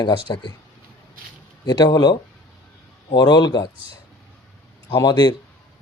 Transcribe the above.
গাছটাকে। এটা হলো অরল গাছ। আমাদের।